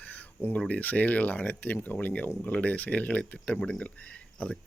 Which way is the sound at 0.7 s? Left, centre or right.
Left.